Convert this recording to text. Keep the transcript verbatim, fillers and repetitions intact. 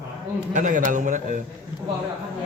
อันนั้นกระดานลงมานะเออ